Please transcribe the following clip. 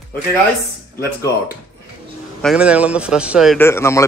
Okay guys, let's go out. അങ്ങനെ ഞങ്ങളൊന്ന് fresh ആയിട്ട്.